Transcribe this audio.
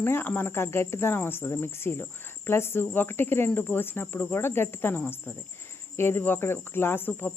మనకు ఆ గట్టిదనం వస్తుంది మిక్సీలో. ప్లస్ 1కి 2 పోసినప్పుడు కూడా గట్టితనం వస్తుంది. ఏది ఒక గ్లాసు పప్పు.